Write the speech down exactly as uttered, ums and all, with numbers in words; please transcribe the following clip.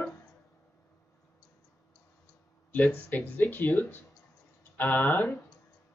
Let's execute, and.